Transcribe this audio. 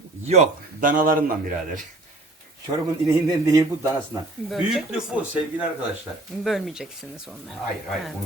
Yok, danalarından birader. Çorum'un ineğinden değil, bu danasından. Bölecek Büyüklük bu sevgili arkadaşlar. Bölmeyeceksiniz onları. Hayır hayır.